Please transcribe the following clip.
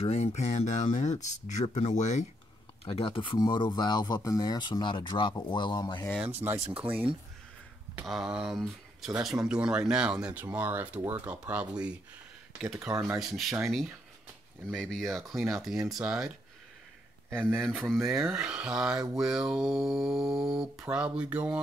Drain pan down there, it's dripping away. I got the Fumoto valve up in there, so not a drop of oil on my hands, nice and clean. So that's what I'm doing right now. And then tomorrow after work, I'll probably get the car nice and shiny and maybe clean out the inside. And then from there, I will probably go on.